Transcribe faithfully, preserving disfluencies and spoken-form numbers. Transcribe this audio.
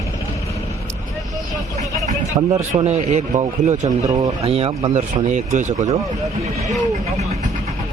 પંદરસો ને એક ભાવ ખુલ્યો છે મિત્રો અહીંયા, પંદરસો ને એક જોઈ શકો છો.